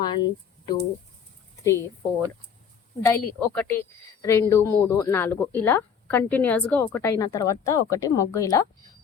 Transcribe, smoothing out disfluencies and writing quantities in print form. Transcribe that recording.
1 2 3 4 daily 1 2 3 4 ఇలా కంటిన్యూస్గా ఒకటైన తర్వాత ఒకటి మొగ్గ ఇలా.